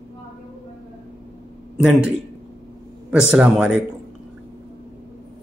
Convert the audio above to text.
நன்றி. அஸ்ஸலாமு அலைக்கும்.